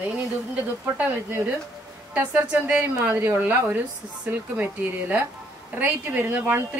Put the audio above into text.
ഇനി ഇതിന്റെ ദുപ്പട്ട വരുന്ന ഒരു ടസർ ചന്തേരി മാതിരിയുള്ള ഒരു silk material. Rate വരുന്നത് 13.